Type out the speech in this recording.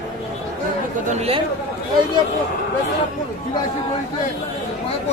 কত নিলেন? এই যে বেচারা 82 বলছে।